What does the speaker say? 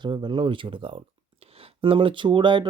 വെള്ളം ഒഴിച്ചു കൊടുക്കാവുള്ളൂ. നമ്മൾ ചൂടായിട്ട്.